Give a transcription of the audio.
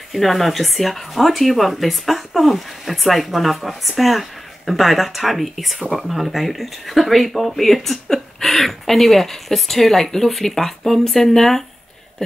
You know, and I'll just say, oh, do you want this bath bomb? It's like one I've got spare. And by that time, he's forgotten all about it. He bought me it. Anyway, there's two like lovely bath bombs in there.